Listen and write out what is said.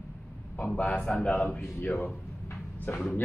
Pembahasan dalam video sebelumnya.